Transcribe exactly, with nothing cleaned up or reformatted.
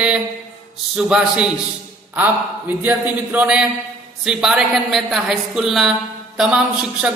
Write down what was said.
શુભાશીષ. આપ વિદ્યાર્થી મિત્રોને શ્રી પારેખ એન મહેતા હાઈસ્કૂલના તમામ શિક્ષક.